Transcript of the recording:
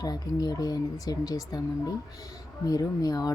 Tracking ID అనేది send చేస్తామండి. మీరు మీ ఆర్డర్.